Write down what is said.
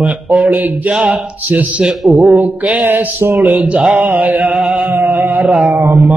उलझा शिष्य के सुलझाया। राम।